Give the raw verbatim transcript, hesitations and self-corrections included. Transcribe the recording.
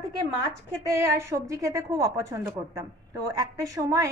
থেকে মাছ খেতে আর সবজি খেতে খুব অপছন্দ করতাম। তো একটা সময়।